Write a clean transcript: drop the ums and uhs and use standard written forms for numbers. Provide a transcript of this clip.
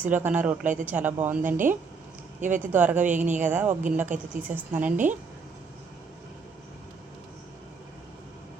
మిక్సీలో కన్నా రోట్లో అయితే చాలా బాగుందండి. ఇవైతే దోరగా వేగినాయి కదా, ఒక గిన్నెలోకి అయితే తీసేస్తున్నానండి.